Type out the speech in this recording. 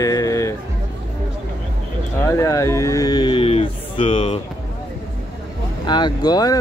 Olha isso! Agora